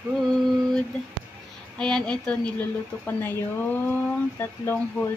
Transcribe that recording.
Food. Ayan, ito, niluluto ko na yung tatlong whole.